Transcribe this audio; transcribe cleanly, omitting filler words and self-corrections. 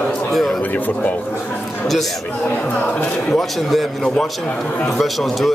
With your football? Just savvy? Watching them, you know, watching professionals do it.